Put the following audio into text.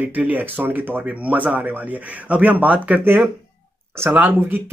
Literally axon के तौर पे मजा आने वाली है। अभी हम बात करते हैं सलार मूवी की।